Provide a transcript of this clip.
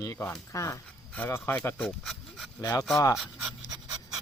นี้ก่อน ค่ะ แล้วก็ค่อยกระตุก แล้วก็